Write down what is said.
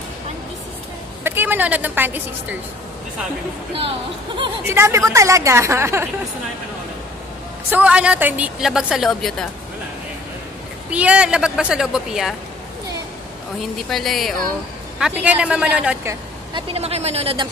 Panty Sisters. Ba't kayo manonood ng Panty Sisters? Sabi mo. No. Sinabi ko talaga. Gusto na yung panoorin. So ano to, hindi labag sa loob yun to? Wala. Pia, labag ba sa loob mo, Pia? Hindi. Oh, hindi pala eh, oh. Happy kayo naman manonood ka. Happy naman kayo manonood ng